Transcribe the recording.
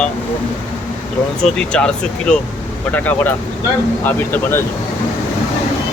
300થી 400 kilo બટાકા વડા આવી રીતે બને છે.